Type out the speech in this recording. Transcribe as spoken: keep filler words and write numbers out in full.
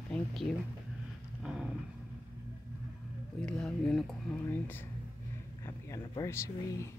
Thank you. Um, we love unicorns. Happy anniversary.